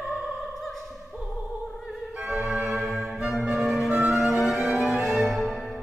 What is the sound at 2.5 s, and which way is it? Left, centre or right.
Music, centre.